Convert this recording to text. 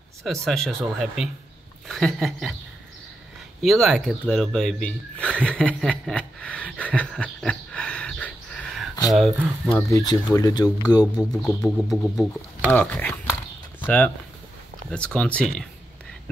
So Sasha's all happy. You like it, little baby. My beautiful little girl. Boo, boo, boo, boo, boo, boo. Okay, so let's continue.